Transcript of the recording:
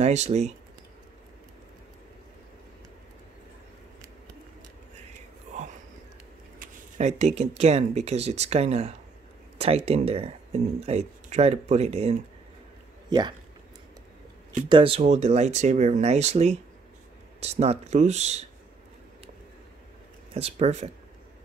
Nicely. I think it can because it's kind of tight in there and I try to put it in. Yeah, it does hold the lightsaber nicely. It's not loose. That's perfect.